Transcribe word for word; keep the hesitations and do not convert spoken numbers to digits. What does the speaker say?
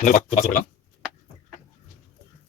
இந்த பாக்ஸ் போடலாம்.